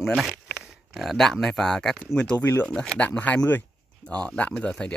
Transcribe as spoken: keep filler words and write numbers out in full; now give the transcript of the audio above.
Nữa này, đạm này và các nguyên tố vi lượng nữa. Đạm là hai mươi. Đó, đạm bây giờ thời điểm.